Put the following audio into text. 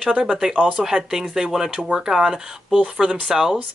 Other, but they also had things they wanted to work on both for themselves.